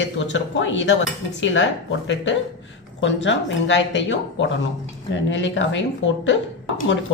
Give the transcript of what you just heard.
சேர்த்து வச்சுருக்கோம். இதை மிக்சியில் போட்டுட்டு கொஞ்சம் வெங்காயத்தையும் போடணும், நெல்லிக்காவையும் போட்டு மூடி.